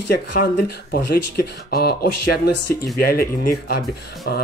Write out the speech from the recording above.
Як handel, pożyczki, oszczędności i wiele innych.